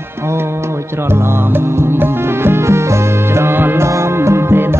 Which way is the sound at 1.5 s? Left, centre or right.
Right.